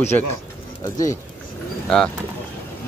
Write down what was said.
وجهك فهمتي؟